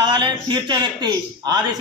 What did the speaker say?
తీర్చే వ్యక్తి ఆది.